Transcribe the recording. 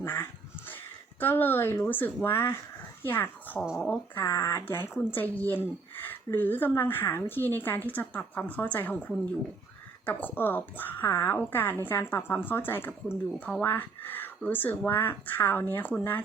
นะ ก็เลยรู้สึกว่าอยากขอโอกาส อยากให้คุณใจเย็น หรือกำลังหาวิธีในการที่จะปรับความเข้าใจของคุณอยู่ กับหาโอกาสในการปรับความเข้าใจกับคุณอยู่ เพราะว่า รู้สึกว่าคราวนี้คุณน่า